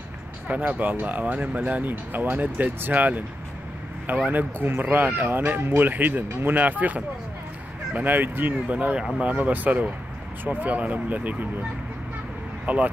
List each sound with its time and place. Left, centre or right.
0.5 s speech: right
4.3 s speech: right
8.9 s speech: right
12.6 s speech: right